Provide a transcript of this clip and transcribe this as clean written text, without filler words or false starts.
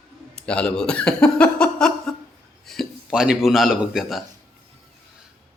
आलं बघ, पाणी पिऊन आलं बघ ते आता.